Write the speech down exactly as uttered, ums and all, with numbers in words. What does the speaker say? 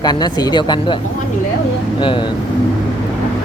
กันนะสีเดียวกันด้วย ของมันอยู่แล้วเนี่ย เออ